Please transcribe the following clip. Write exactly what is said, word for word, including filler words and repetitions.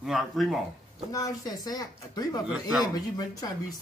No, three more. No, you said Sam, three more for the end, but you been trying to be.